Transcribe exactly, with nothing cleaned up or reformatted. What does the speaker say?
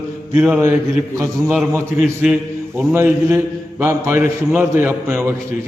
Bir araya gelip kadınlar matinesi, onunla ilgili ben paylaşımlar da yapmaya başlayacağım.